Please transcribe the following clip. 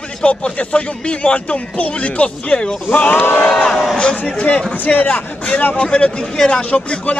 Porque soy un mimo ante un público ciego. Yo sé que será, piedra, papel o tijera, yo pico la